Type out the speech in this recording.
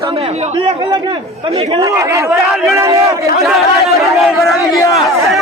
2 કલાકે તમે જુઓ, ચાર જણાને.